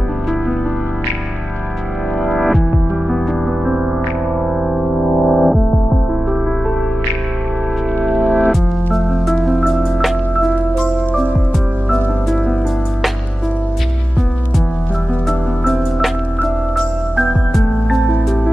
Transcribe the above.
(no speech)